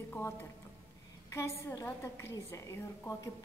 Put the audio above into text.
Laikotarpiu. Kas yra ta krizė ir kokį